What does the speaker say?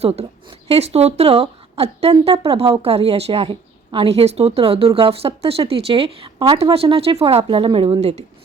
स्तोत्र. हे स्तोत्र अत्यंत प्रभावकारी असे आहे आणि हे स्तोत्र दुर्गा सप्तशतीचे पाठवाचनाचे फळ आपल्याला मिळवून देते.